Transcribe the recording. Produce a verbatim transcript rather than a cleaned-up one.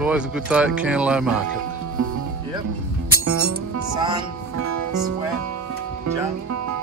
Always a good day at Cantelo Market. Yep. Sun, sweat, junk.